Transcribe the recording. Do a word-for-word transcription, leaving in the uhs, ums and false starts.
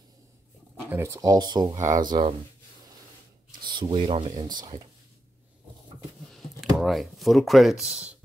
And it also has um, suede on the inside. All right, photo credits.